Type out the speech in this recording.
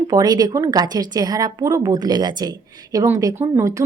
পরেই দেখুন গাছের চেহারা পুরো বদলে গেছে এবং দেখুন নতুন।